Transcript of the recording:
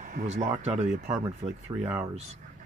Was locked out of the apartment for like 3 hours.